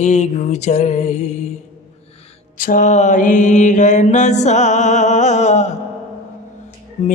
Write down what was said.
गुजर छाई है नशा।